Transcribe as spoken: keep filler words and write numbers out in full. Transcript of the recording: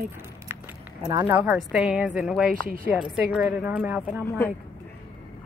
And I know her stands and the way she, she had a cigarette in her mouth, and I'm like,